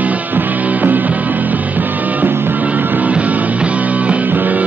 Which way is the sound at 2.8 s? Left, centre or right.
Right.